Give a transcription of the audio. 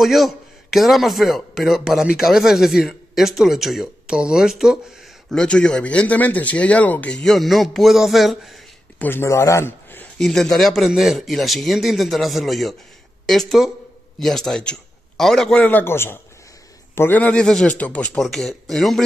Yo, quedará más feo, pero para mi cabeza es decir, esto lo he hecho yo, todo esto lo he hecho yo. Evidentemente, si hay algo que yo no puedo hacer, pues me lo harán. Intentaré aprender y la siguiente intentaré hacerlo yo. Esto ya está hecho. Ahora, ¿cuál es la cosa? ¿Por qué nos dices esto? Pues porque en un